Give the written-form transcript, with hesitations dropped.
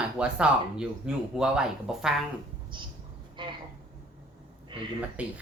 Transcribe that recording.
หัวส่องอยู่ อยู่หัวไหวก็บ่ฟัง เธอจะมาตี